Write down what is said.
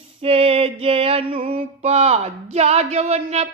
से जे अनूपा जागव न।